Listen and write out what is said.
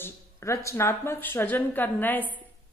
रचनात्मक सृजन कर नए।